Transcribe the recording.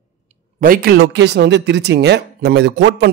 Vehicle location வந்து திருச்சிங்க. நம்ம இது கோட் பண்ணுற.